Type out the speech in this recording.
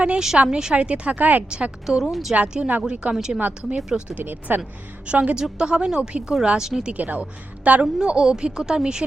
সামনের সারিতে থাকা একঝাঁক তরুণ জাতীয় নাগরিক কমিটির মাধ্যমে প্রস্তুতি নিচ্ছেন। সঙ্গে যুক্ত হবেন অভিজ্ঞ রাজনীতিকেরাও। তারুণ্য ও অভিজ্ঞতার মিশেলে।